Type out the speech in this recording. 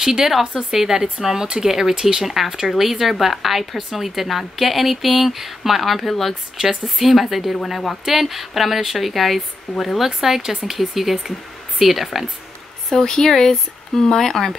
She did also say that it's normal to get irritation after laser, but I personally did not get anything. My armpit looks just the same as I did when I walked in, but I'm going to show you guys what it looks like just in case you guys can see a difference. So here is my armpit.